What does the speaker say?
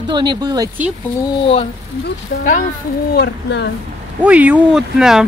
В доме было тепло, комфортно, уютно.